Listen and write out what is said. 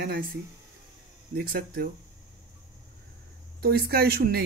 IC देख सकते हो, तो इसका इशू नहीं।